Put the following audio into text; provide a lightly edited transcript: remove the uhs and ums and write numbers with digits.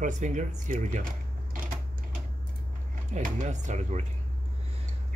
Cross fingers, here we go. And the math started working.